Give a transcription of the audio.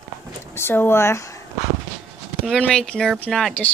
So, we're gonna make Nurp not